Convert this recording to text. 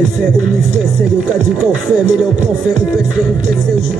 Fè, ou ni frè, sè, yo ka di'w ka ou fè, mé lè ou pran fè, ou pèd frè, ou pèd sè, ou